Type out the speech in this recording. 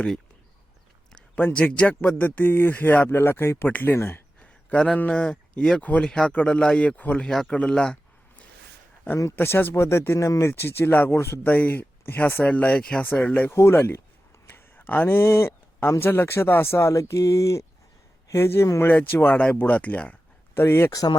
पण झिगझॅग पद्धती हे आपल्याला काही पटले नाही, कारण एक होल ह्या कडला, एक होल ह्या कडला आणि तशाच पद्धतीनं मिरचीची लागवडसुद्धा ही ह्या साईडला एक, ह्या साईडला एक होऊ लागली. आणि आमच्या लक्षात असं आलं की हे जे मुळ्याची वाढ आहे बुडातल्या, तर एक समान.